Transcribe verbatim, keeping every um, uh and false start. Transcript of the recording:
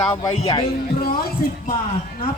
าวใบใหญ่ หนึ่งร้อยสิบบาทนะ